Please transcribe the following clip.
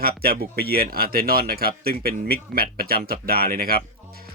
ครับจะบุกไปเยือนอาร์เซนอลนะครับซึ่งเป็นบิ๊กแมตช์ประจำสัปดาห์เลยนะครับ